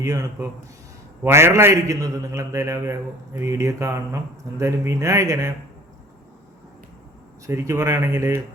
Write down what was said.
ആണ് ഇപ്പോൾ വൈറലായിരിക്കുന്നത്. നിങ്ങൾ എന്തായാലും ആ വീഡിയോ കാണണം. എന്തായാലും വിനായകനെ ശരിക്കും പറയുകയാണെങ്കിൽ